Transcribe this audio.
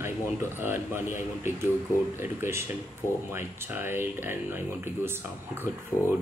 I want to earn money, I want to give good education for my child, and I want to give some good food.